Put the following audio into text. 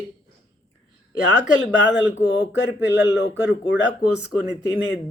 ఈ ఆకలి బాధలకు ఒకరి పిల్లల్లో ఒకరు కూడా కోసుకొని తినే.